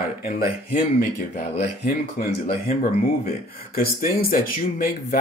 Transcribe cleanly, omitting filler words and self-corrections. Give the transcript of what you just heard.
and let him make it valid. Let him cleanse it. Let him remove it. Because things that you make